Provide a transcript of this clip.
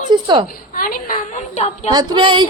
তো? আরে মামাম টপ। হ্যাঁ, তুমি এই।